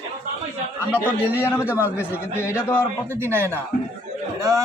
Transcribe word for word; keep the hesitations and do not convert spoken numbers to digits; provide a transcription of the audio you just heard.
আমরা তো ডেলি এর মধ্যে মাছ বেশি, কিন্তু এটা তো আর প্রতিদিন আয় না এটা।